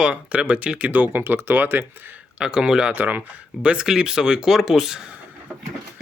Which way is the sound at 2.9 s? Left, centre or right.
Right.